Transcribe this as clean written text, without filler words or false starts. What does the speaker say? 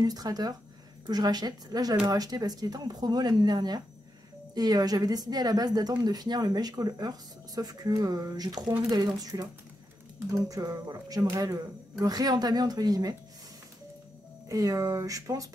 Illustrator que je rachète. Là, je l'avais racheté parce qu'il était en promo l'année dernière. Et j'avais décidé à la base d'attendre de finir le Magical Earth, sauf que j'ai trop envie d'aller dans celui-là. Donc voilà, j'aimerais le réentamer entre guillemets. Et je pense